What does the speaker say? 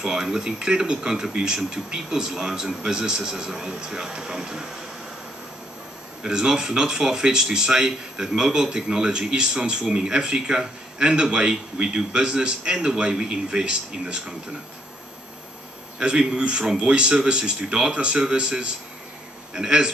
Far and with incredible contribution to people's lives and businesses as a whole throughout the continent. It is not far-fetched to say that mobile technology is transforming Africa and the way we do business and the way we invest in this continent. As we move from voice services to data services, and as